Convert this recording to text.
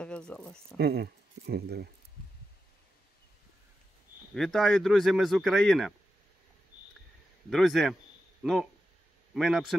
Зав'язалася. Диви. Вітаю, друзі, ми з України. Друзі, ну, ми на